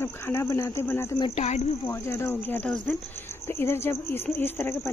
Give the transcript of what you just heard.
खाना बनाते बनाते मैं टायर्ड भी बहुत ज़्यादा हो गया था उस दिन। तो इधर जब इस तरह के।